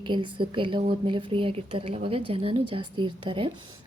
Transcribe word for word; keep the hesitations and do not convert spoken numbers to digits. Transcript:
ಕೆಲಸಕ್ಕೆಲ್ಲ ಹೋದ್ಮೇಲೆ ಫ್ರೀ ಆಗಿರ್ತಾರಲ್ಲ, ಅವಾಗ ಜನನೂ ಜಾಸ್ತಿ ಇರ್ತಾರೆ.